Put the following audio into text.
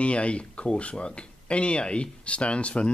NEA coursework. NEA stands for